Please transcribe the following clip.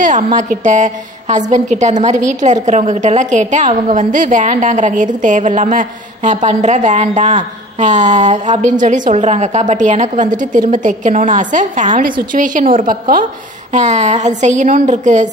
அம்மா கிட்ட, ஹஸ்பண்ட் கிட்ட, அந்த மாதிரி வீட்டில் இருக்கிறவங்க கிட்டலாம் கேட்டேன். அவங்க வந்து வேண்டாங்கிறாங்க, எதுக்கு தேவையில்லாமல் பண்ணுற, வேண்டாம் அப்படின்னு சொல்லி சொல்கிறாங்கக்கா. பட் எனக்கு வந்துட்டு திரும்ப தைக்கணும்னு ஆசை. ஃபேமிலி சுச்சுவேஷன் ஒரு பக்கம், அது செய்யணும்னு இருக்குது.